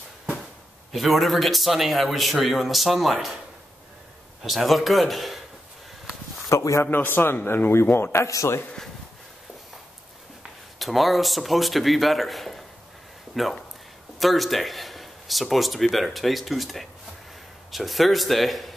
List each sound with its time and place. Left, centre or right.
0.9 s a man's voice: centre
4.4 s a man's voice: centre
6.5 s a man's voice: left
6.9 s a man's voice: left
10.8 s a man's voice: centre